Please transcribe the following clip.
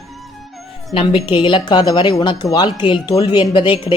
நம்பிக்கை இழக்காத வரை உனக்கு வாழ்க்கையில் தோல்வி என்பதே கிடையாது.